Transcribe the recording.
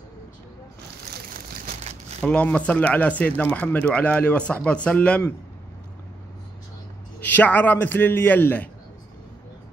اللهم صل على سيدنا محمد وعلى آله وصحبه وسلم. شعره مثل اليلة.